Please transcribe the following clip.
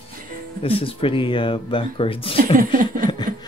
This is pretty backwards.